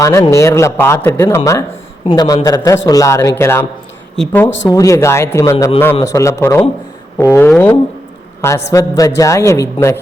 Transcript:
நேரில் பார்த்துட்டு நம்ம இந்த மந்திரத்தை சொல்ல ஆரம்பிக்கலாம். இப்போ சூரிய காயத்ரி மந்திரம் தான் நம்ம சொல்ல போகிறோம். ஓம் அஸ்வத்வஜாய வித்மஹி.